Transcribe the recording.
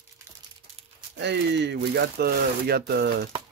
Hey, we got the.